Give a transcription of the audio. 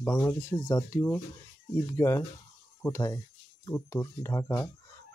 বাংলাদেশের জাতীয় ঈদগাহ কোথায়? উত্তর ঢাকা।